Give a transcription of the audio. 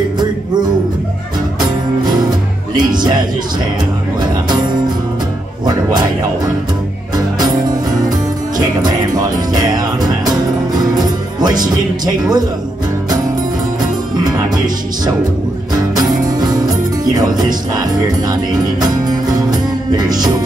Creek Road leads out of this town. Well, wonder why y'all wanna kick a man while he's down. What she didn't take with her, I guess she sold. You know, this life here not ending, but it sure.